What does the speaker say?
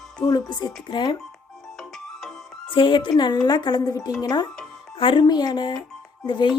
தூள் உப்பு சேர்த்துக்கிறேன். சேர்த்து நல்லா கலந்து விட்டிங்கன்னா அருமையான இந்த வெயில்.